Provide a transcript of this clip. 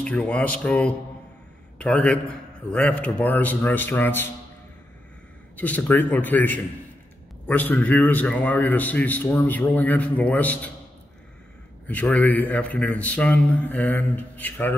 Jewel-Osco, Target, a raft of bars and restaurants. Just a great location. Western view is going to allow you to see storms rolling in from the west. Enjoy the afternoon sun and Chicago.